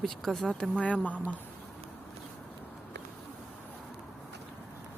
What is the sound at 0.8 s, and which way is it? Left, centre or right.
Speech, centre.